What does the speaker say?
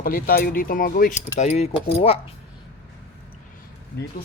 Palit tayo dito mga gawiks, tayo kukuha. Dito.